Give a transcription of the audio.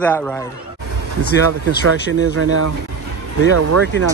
That ride. You see how the construction is right now? They are working on